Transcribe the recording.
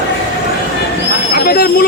আপনাদের মূল।